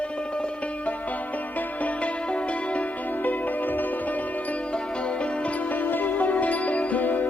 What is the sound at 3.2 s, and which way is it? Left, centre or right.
Music, left.